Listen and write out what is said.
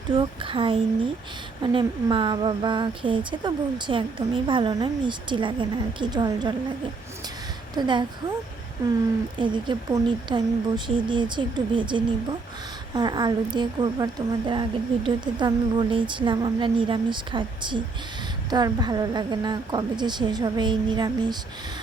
একটুও খাইনি, মানে মা বাবা খেয়েছে তো বলছে একদমই ভালো নয়, মিষ্টি লাগে না আর কি, জল জল লাগে। তো দেখো এদিকে পনিরটা আমি বসিয়ে দিয়েছি, একটু ভেজে নিব। আর আলু দিয়ে করবার তোমাদের আগের ভিডিওতে তো আমি বলেইছিলাম আমরা নিরামিষ খাচ্ছি, তো আর ভালো লাগে না, কবে যে শেষ হবে এই নিরামিষ।